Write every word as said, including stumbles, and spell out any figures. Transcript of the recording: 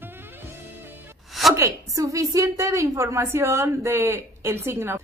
Ok, suficiente de información de el signo.